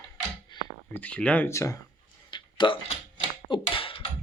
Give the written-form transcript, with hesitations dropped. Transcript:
Відхиляються. Та оп.